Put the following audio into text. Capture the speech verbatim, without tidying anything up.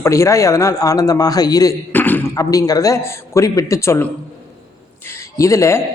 படுகிறாய், அதனால் ஆனந்தமாக இரு அப்படிங்கிறத குறிப்பிட்டு சொல்லும். இதில்.